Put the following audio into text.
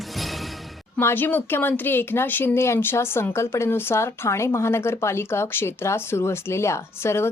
माजी मुख्यमंत्री एकनाथ शिंदे यांच्या संकल्पनेनुसार ठाणे महानगरपालिका क्षेत्रात सुरू असलेल्या सर्व